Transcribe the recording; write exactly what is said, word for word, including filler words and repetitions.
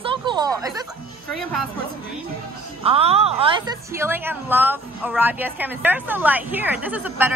So cool. Is this Korean passport's green? Oh, oh, it says healing and love arrive. Yes, Cameron. There's a light here. This is a better.